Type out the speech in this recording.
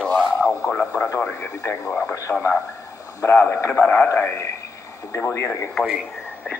A un collaboratore che ritengo una persona brava e preparata, e devo dire che poi è